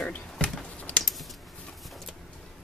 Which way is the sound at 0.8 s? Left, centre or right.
Left.